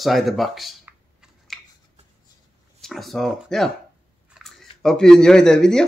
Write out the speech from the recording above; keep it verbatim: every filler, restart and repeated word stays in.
Inside the box. So yeah, hope you enjoyed the video.